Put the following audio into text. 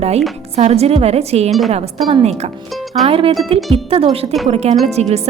Surgery വരെ ചെയ്യേണ്ട ഒരു അവസ്ഥ വന്നേക്കാം. ആയുർവേദത്തിൽ പിത്തദോഷത്തെ കുറയ്ക്കാനുള്ള ചികിത്സ.